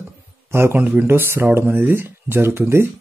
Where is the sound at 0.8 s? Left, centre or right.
Right.